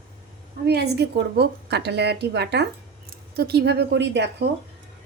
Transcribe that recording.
আমি আজকে করব কাঁঠালের আটি বাটা। তো কিভাবে করি দেখো।